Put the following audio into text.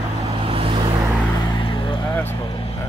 You're an asshole.